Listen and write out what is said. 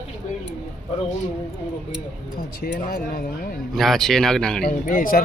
છે ના ના. હા, છે નાગ નાગણી. બે.